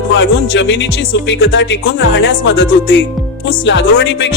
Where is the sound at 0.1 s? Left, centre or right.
Left.